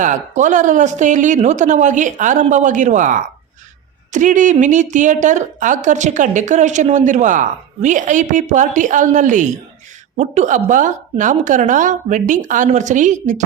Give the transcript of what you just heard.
ಕೋಲಾರ ರಸ್ತೆಯಲ್ಲಿ ನೂತನವಾಗಿ ಆರಂಭವಾಗಿರುವ 3D mini theatre, ಆಕರ್ಷಕ ಡೆಕೋರೇಷನ್ ಹೊಂದಿರುವ ವಿಐಪಿ ಪಾರ್ಟಿ ಹಾಲ್ನಲ್ಲಿ ಹುಟ್ಟು ಹಬ್ಬ, ನಾಮಕರಣ, ವೆಡ್ಡಿಂಗ್ ಆನಿವರ್ಸರಿ.